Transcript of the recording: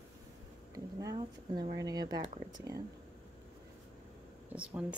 Do the mouth, and then we're going to go backwards again. Just one.